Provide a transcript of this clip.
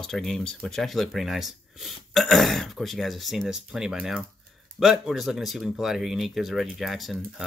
All-Star Games, which actually look pretty nice. Of course, you guys have seen this plenty by now. But we're just looking to see what we can pull out of here unique. There's a Reggie Jackson.